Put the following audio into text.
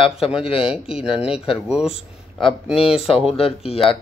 आप समझ रहे हैं कि नन्हे खरगोश अपने सहोदर की याद।